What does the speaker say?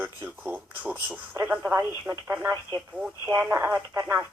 Kilku twórców. Prezentowaliśmy 14 płócien, 14.